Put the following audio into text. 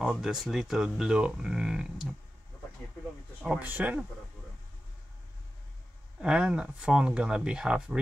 Of this little blue option, and phone gonna be have.